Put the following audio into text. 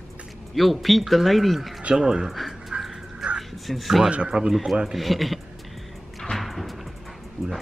Yo, peep the lighting. Chill out, yo. It's insane. Watch, I probably look whack in it. Who that?